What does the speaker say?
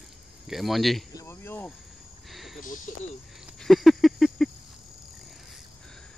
Game on je. Gila babi oh. Pakai bontot tu.